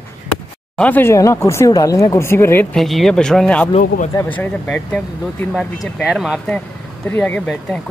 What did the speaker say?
यहाँ से जो है ना कुर्सी उठा लेना, कुर्सी पे रेत फेंकी हुई है बछड़ों ने। आप लोगों को पता है बछड़े जब बैठते हैं तो 2-3 बार पीछे पैर मारते हैं फिर ही आके बैठते हैं।